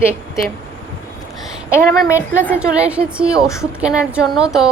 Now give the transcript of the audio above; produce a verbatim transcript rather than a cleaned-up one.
দেখতে। এখানে আমার মেডপ্লাসে চলে এসেছি ওষুধ কেনার জন্য। তো।